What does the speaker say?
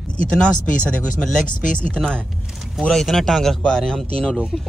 इतना स्पेस है देखो इसमें, लेग स्पेस इतना है, पूरा इतना टांग रख पा रहे हैं हम तीनों लोग।